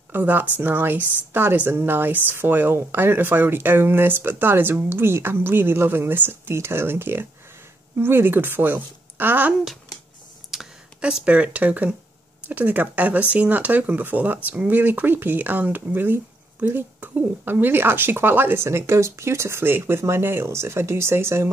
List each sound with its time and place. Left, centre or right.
0.1 s speech: right
10.5 s a sound: centre
12.4 s speech: right